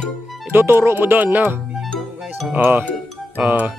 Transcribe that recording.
Ituturo mo doon, no? Oh. Oh.